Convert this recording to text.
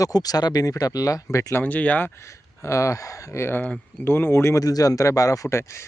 खूप सारा बेनिफिट आपल्याला भेटला. म्हणजे या दोन ओळीमधील जे अंतर आहे 12 फूट आहे.